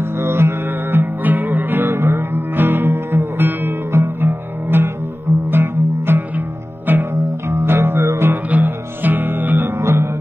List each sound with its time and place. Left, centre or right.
0.0 s music: right
3.9 s music: right
8.5 s music: right
9.8 s music: right